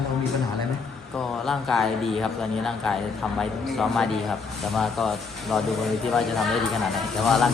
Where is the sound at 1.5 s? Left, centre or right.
Centre.